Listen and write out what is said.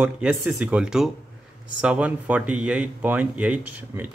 S is equal to 748.8 meter.